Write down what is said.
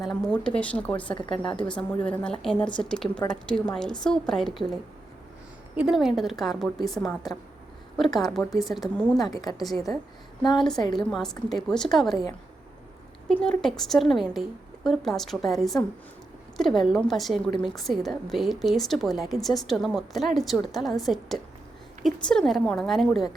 നല്ല മോട്ടിവേഷണൽ കോഴ്സൊക്കെ കണ്ട ആ ദിവസം മുഴുവനും നല്ല എനർജറ്റിക്കും പ്രൊഡക്റ്റീവുമായാൽ സൂപ്പറായിരിക്കൂലേ? ഇതിന് വേണ്ടതൊരു കാർഡ്ബോർഡ് പീസ് മാത്രം. ഒരു കാർഡ്ബോർഡ് പീസ് എടുത്ത് മൂന്നാക്കി കട്ട് ചെയ്ത് നാല് സൈഡിലും മാസ്കിൻ ടേപ്പ് വെച്ച് കവർ ചെയ്യാം. പിന്നെ ഒരു ടെക്സ്ചറിന് വേണ്ടി ഒരു പ്ലാസ്റ്റർ പാരീസും ഇത്തിരി വെള്ളവും പശയും കൂടി മിക്സ് ചെയ്ത് പേസ്റ്റ് പോലെയാക്കി ജസ്റ്റ് ഒന്ന് മൊത്തത്തിൽ അടിച്ചു കൊടുത്താൽ അത് സെറ്റ്. ഇച്ചിരി നേരം ഉണങ്ങാനും കൂടി വെക്കാം.